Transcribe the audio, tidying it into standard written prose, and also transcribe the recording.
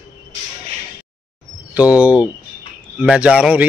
तो मैं जा रहा हूँ।